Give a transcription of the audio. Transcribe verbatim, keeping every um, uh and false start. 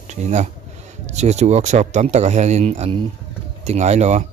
Thin a chu chu workshop tam takah hianin an ti ngai lo a.